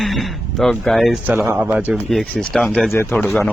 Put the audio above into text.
તો ગાઈસ, ચલો, આ બાજુ બી એક સિસ્ટમ છે જે થોડું ઘણું.